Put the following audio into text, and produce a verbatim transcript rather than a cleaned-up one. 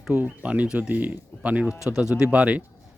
একটু পানি যদি, পানির উচ্চতা যদি বাড়ে।